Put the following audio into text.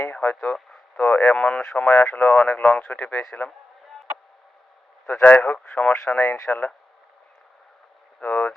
হয়তো। তো এমন সময় আসলে অনেক লং ছুটি পেয়েছিলাম। তো যাই হোক, সমস্যা নেই ইনশাল্লাহ। তো।